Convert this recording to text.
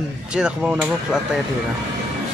Je dakgipa unaba pil·ataia dera.